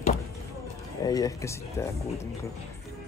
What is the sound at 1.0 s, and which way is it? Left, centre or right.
Speech, centre.